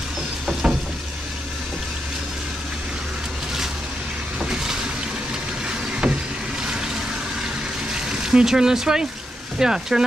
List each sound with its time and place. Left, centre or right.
0.5 s a sound: centre
4.4 s boat: centre
5.7 s vehicle: right
6.6 s a sound: centre
7.9 s vehicle: centre
9.6 s speech: centre